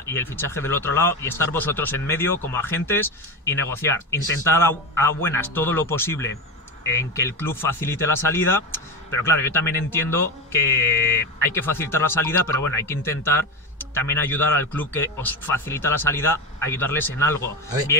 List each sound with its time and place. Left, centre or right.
0.0 s speech: centre